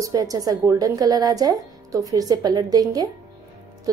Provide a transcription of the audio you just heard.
उस पर अच्छा सा गोल्डन कलर आ जाए तो फिर से पलट देंगे। तो।